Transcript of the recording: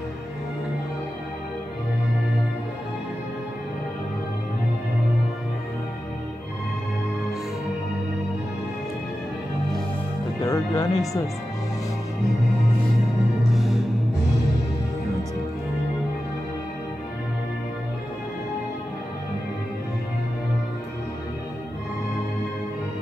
But Derek Granny says. No, it's not.